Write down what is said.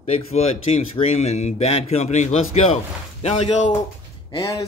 Bigfoot, Team Scream, and Bad Company. Let's go. Down they go. And